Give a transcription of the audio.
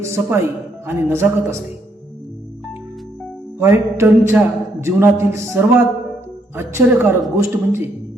सफाई आणि नजाकत असते. व्हाईटनच्या जीवनातील सर्वात आश्चर्यकारक गोष्ट म्हणजे.